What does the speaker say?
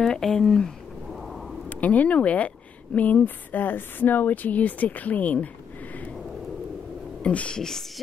In Inuit means snow which you use to clean. And she's